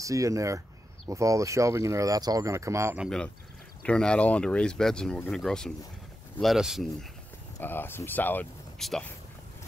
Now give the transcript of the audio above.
See in there with all the shelving in there, that's all going to come out, and I'm going to turn that all into raised beds, and we're going to grow some lettuce and some salad stuff.